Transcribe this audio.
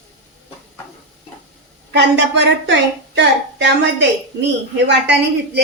कांदा परततोय तर त्यामध्ये मी हे वाटाणे घेतले.